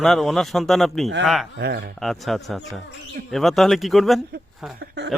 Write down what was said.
ওনার সন্তান আপনি? হ্যাঁ। হ্যাঁ। আচ্ছা আচ্ছা আচ্ছা। এবার তাহলে কি করবেন? হ্যাঁ।